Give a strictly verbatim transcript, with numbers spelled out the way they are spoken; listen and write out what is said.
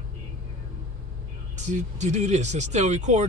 To, to do this. It's still recording.